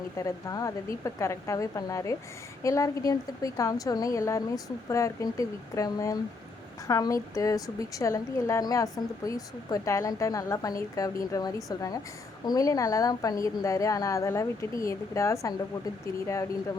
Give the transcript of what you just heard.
தரது தான். அதை தீபக் கரெக்டாகவே பண்ணார். எல்லாருக்கிட்டையும் எடுத்துகிட்டு போய் காமிச்ச உடனே எல்லாருமே சூப்பராக இருக்குன்ட்டு விக்ரம், அமித், சுபிக்ஷாலேருந்து எல்லாருமே அசந்து போய் சூப்பர் டேலண்ட்டாக நல்லா பண்ணியிருக்க அப்படின்ற மாதிரி சொல்கிறாங்க. உண்மையிலே நல்லா தான் பண்ணியிருந்தார். ஆனால் அதெல்லாம் விட்டுட்டு எதுக்குடா சண்டை போட்டு திரியிற அப்படின்ற.